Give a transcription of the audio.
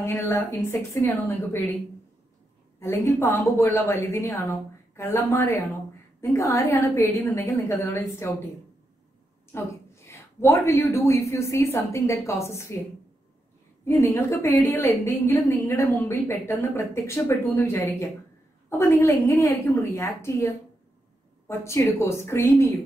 അങ്ങനെയുള്ള ഇൻസെക്ട്സിനെയാണോ നിങ്ങൾക്ക് പേടി? അല്ലെങ്കിൽ പാമ്പ് പോലുള്ള വലുതിനെയാണോ? കള്ളന്മാരെയാണോ? നിങ്ങൾക്ക് ആരെയാണ് പേടിയെന്നുണ്ടെങ്കിൽ നിങ്ങൾക്ക് അതിനോട് ലിസ്റ്റ് ഔട്ട് ചെയ്യാം. Okay, what will you do if you see something that causes fear? ഇനി നിങ്ങൾക്ക് പേടിയുള്ള എന്തെങ്കിലും നിങ്ങളുടെ മുമ്പിൽ പെട്ടെന്ന് പ്രത്യക്ഷപ്പെട്ടു എന്ന് വിചാരിക്കുക. അപ്പൊ നിങ്ങൾ എങ്ങനെയായിരിക്കും റിയാക്ട് ചെയ്യുക? ഒച്ചയെടുക്കോ? സ്ക്രീം ചെയ്യോ?